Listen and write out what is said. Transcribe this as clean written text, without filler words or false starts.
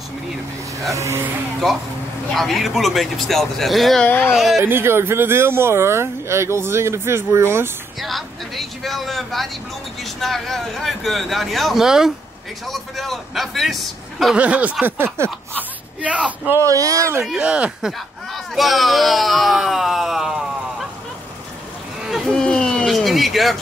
Manier een beetje, hè? Toch? Dan gaan we hier de boel een beetje op stel te zetten. Ja, hey Nico, ik vind het heel mooi hoor. Kijk, onze zingende visboer, jongens. Ja, en weet je wel waar die bloemetjes naar ruiken, Daniel? Nou? Ik zal het vertellen. Naar vis. Ja. Oh, heerlijk, ja. Ja. Dat is uniek, hè?